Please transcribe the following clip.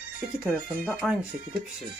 İki tarafını da aynı şekilde pişireceğim.